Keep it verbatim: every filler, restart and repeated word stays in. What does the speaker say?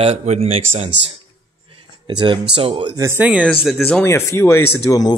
That wouldn't make sense. It's a, so the thing is that there's only a few ways to do a move.